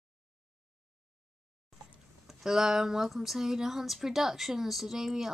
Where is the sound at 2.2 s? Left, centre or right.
Centre.